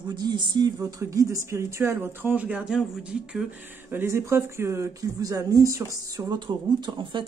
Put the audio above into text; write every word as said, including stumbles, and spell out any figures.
Vous dit ici, votre guide spirituel, votre ange gardien vous dit que les épreuves que, qu'il vous a mis sur, sur votre route, en fait,